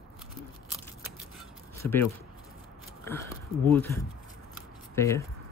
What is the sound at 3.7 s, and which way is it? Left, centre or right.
Speech, centre.